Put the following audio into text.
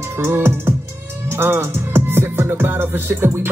Prove. Sip from the bottle for shit that we.